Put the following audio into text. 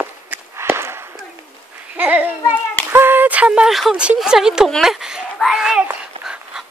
아, 참말로 진짜 이 동네.